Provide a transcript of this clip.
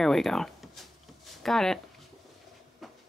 There we go. Got it.